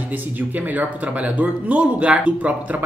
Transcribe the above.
De decidir o que é melhor para o trabalhador no lugar do próprio trabalhador.